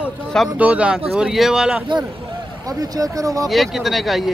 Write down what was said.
सब दो दांत है। और ये वाला अभी चेक करो, ये कितने का?